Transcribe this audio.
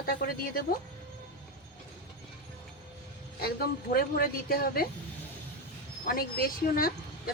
করে দিয়ে দেব, একদম ভরে ভরে দিতে হবে, অনেক বেশিও না।